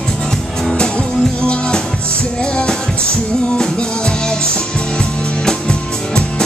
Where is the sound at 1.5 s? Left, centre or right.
Centre.